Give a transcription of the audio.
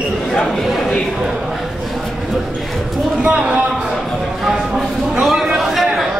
Come on, Wonks.